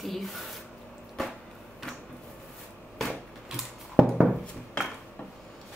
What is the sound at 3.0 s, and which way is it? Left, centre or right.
Typewriter, centre.